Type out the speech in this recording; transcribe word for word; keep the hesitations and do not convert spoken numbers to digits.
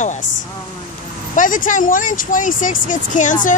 L S. Oh my God. By the time one in twenty-six gets cancer,